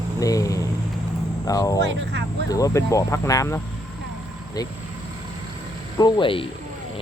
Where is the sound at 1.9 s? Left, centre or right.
Right.